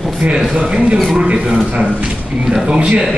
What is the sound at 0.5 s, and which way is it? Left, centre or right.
A man's voice, centre.